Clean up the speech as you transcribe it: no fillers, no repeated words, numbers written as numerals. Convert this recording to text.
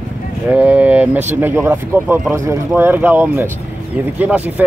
Με γεωγραφικό προσδιορισμό έργα όμνες. Η δική μας η θέση.